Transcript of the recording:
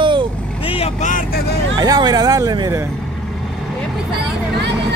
Sí, aparte de. Allá voy a ir a darle, mire.